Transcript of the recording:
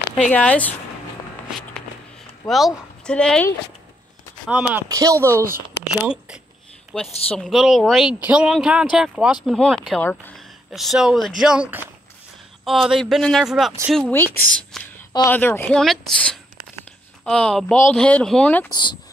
Hey guys, well, today I'm gonna kill those junk with some good old Raid Killer Contact Wasp and Hornet Killer. So the junk, they've been in there for about 2 weeks. They're hornets, bald head hornets.